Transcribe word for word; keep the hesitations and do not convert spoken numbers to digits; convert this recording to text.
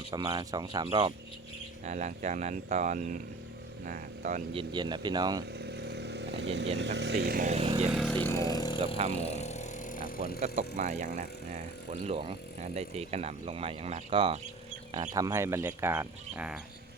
ประมาณ สองสาม รอบ นะหลังจากนั้นตอน นะตอนเย็นๆนะพี่น้อง อ่าเย็นๆสักสี่โมงเย็นสี่โมงเกือบห้าโมง อ่าฝนก็ตกมาอย่างหนักนะฝนหลวงนะได้เทกระหน่ำลงมาอย่างหนักก็ อ่าทำให้บรรยากาศอ่า